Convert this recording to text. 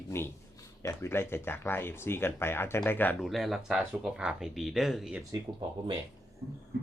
นี้แอดวิไลจะจากลา FC กันไปเอาจังได้ก็ดูแลรักษาสุขภาพให้ดีเด้อ FC คุณพ่อคุณแม่